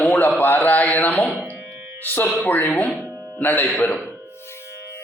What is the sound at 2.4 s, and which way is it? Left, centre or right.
A man's voice, left.